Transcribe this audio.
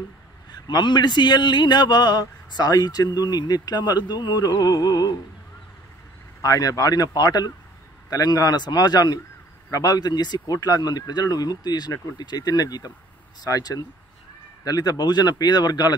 మమ్మిడిసి ఎల్లినవా సాయి చందు నిన్నెట్ల మరుదుమురో. ఆయన పాడిన పాటలు తెలంగాణ సమాజాన్ని ప్రభావితం చేసి కోట్లాది మంది ప్రజలను విముక్తి చేసినటువంటి చైతన్య గీతం సాయి చందు. దళిత బహుజన పేద వర్గాల.